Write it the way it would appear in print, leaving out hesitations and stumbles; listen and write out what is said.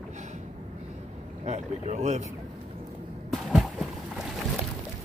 All right, big girl, live.